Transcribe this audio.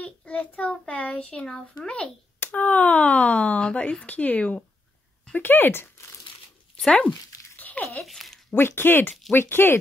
Little version of me. Oh, that is cute. Wicked. So. Kid? Wicked. Wicked.